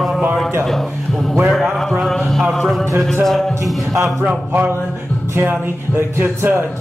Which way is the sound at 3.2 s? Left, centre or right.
Centre.